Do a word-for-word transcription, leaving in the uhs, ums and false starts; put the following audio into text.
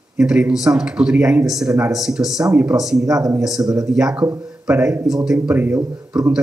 Entre a ilusão de que poderia ainda serenar a situação e a proximidade ameaçadora de Jacob, parei e voltei-me para ele, perguntando.